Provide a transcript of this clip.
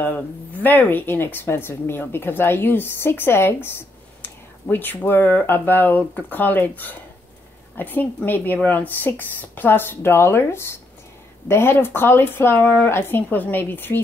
Very inexpensive meal because I used 6 eggs, which were about, call it, I think maybe around $6+. The head of cauliflower, I think, was maybe 3